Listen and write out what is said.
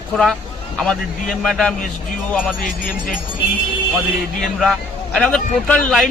আমাদের DM madam, SDO, আমাদের ADM ZP, আমাদের এডিএমরা, আর আমাদের টোটাল লাইন।